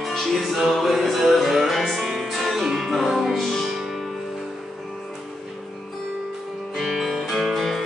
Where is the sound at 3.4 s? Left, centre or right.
Centre.